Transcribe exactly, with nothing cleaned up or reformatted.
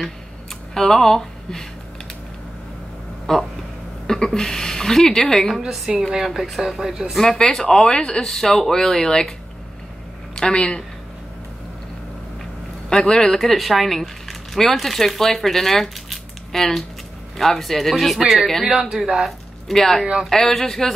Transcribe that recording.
Hello. Oh. What are you doing? I'm just seeing if anyone picks up. I just... My face always is so oily, like, I mean, like literally look at it shining. We went to Chick-fil-A for dinner and obviously I didn't eat the Which is weird. chicken. We don't do that. Yeah, it was just because